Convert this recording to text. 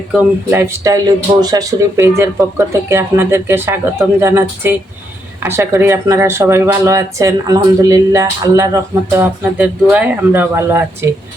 আলাইকুম। Lifestyle with বউ শাশুড়ি পেজের পক্ষ থেকে আপনাদেরকে স্বাগতম জানাচ্ছি। আশা করি আপনারা সবাই ভালো আছেন। আলহামদুলিল্লাহ, আল্লাহর রহমতে আপনাদের দুয়ায় আমরাও ভালো আছি।